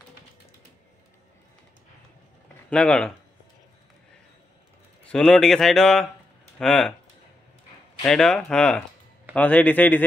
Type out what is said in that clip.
ନା କ'ଣ? ସୋନୁ, ଟିକେ ସାଇଡ଼। ହଁ, ସାଇଡ଼। ହଁ, ସେଇଠି, ସେଇଠି।